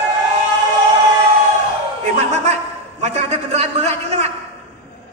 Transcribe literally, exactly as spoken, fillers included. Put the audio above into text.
Eh, Mat, Mat, Mat. Macam ada kenderaan berat ni, Mat.